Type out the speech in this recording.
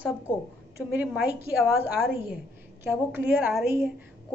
सबको जो मेरी माइक की आवाज़ आ रही है, क्या वो क्लियर आ रही है?